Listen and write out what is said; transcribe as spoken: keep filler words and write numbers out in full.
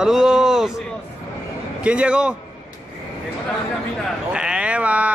Saludos. ¿Quién llegó? Eva.